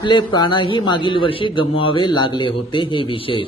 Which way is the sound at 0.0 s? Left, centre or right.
Centre.